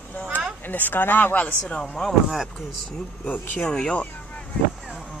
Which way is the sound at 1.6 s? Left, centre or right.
Left.